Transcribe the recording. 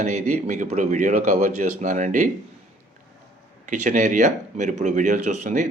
అనేది మీకు ఇప్పుడు వీడియోలో కవర్ చేస్తున్నానండి. కిచెన్ ఏరియా మీరు ఇప్పుడు వీడియోలో చూస్తుంది.